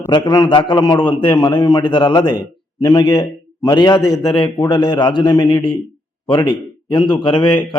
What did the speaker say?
ಪ್ರಕರಣ ದಾಖಲು ಮಾಡುವಂತೆ ಮನವಿ ಮಾಡಿದರಲ್ಲದೆ, ನಿಮಗೆ ಮರ್ಯಾದೆ ಇದ್ದರೆ ಕೂಡಲೇ ರಾಜೀನಾಮೆ ನೀಡಿ ಹೊರಡಿ ಎಂದು ಕರವೇ.